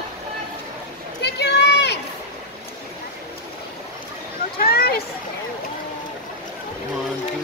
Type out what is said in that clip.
Kick your legs! Go Chase! Come on.